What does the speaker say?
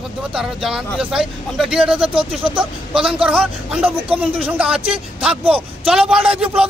মাধ্যমে তারা জানান দিতে চাই, আমরা ডিএটা যাতে অতি সত্বর প্রদান করা হয়। আমরা মুখ্যমন্ত্রীর সঙ্গে আছি, থাকবো। চলো পাল্টাই বিপ্লব।